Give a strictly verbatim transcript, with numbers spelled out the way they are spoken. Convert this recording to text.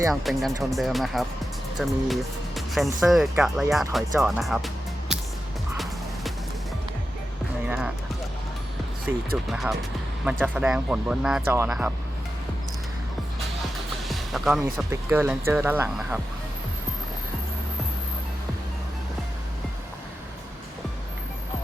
ยังเป็นกันชนเดิมนะครับ จะมีเซ็นเซอร์กะระยะถอยจอดนะครับ นี่นะฮะ สี่จุดนะครับ มันจะแสดงผลบนหน้าจอนะครับ แล้วก็มีสติกเกอร์ Ranger ด้านหลังนะครับ